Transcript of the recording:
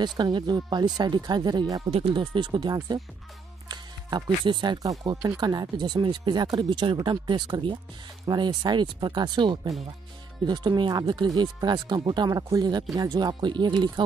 Press करेंगे तो पहली साइड दिखाई दे रही है आपको। देख लो दोस्तों, इसको ध्यान से आपको इसी साइड को आपको ओपन करना है। तो जैसे मैंने इस पर जाकर बीच वाले बटन प्रेस कर दिया, हमारा ये साइड इस प्रकार से ओपन होगा। फिर दोस्तों मैं आप देख लीजिए इस प्रकार से कंप्यूटर हमारा खुल जाएगा। फिर यहाँ जो आपको एक लिखा।